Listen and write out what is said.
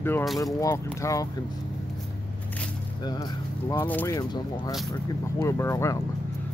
Do our little walk and talk, and a lot of limbs. I'm gonna have to get my wheelbarrow out.